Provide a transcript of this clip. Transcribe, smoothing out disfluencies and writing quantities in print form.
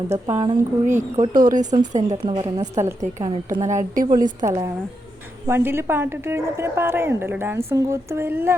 Panamkuzhi eco tourism centre എന്ന് പറയുന്ന സ്ഥലത്തേക്കാണ് കേട്ടോ. നല്ല അടിപൊളി സ്ഥലമാണ്. വണ്ടിയിൽ പാട്ടിട്ട് കഴിഞ്ഞാൽ പിന്നെ പറയണ്ടല്ലോ, ഡാൻസും കൂത്തും എല്ലാം.